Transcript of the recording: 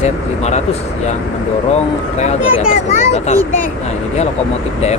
Z500 yang mendorong rel dari atas ke bawah datar. Nah, ini dia lokomotif DF.